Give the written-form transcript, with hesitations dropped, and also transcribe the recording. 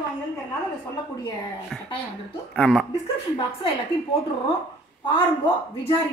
வாங்கங்கிறனால அதை சொல்லக்கூடிய கட்டாயம் வந்துடுத்து. ஆமாம். டிஸ்கிரிப்ஷன் பாக்ஸில் எல்லாத்தையும் போட்டுடுறோம், பாருங்கோ, விசாரி.